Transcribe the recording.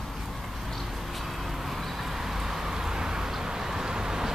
(no speech)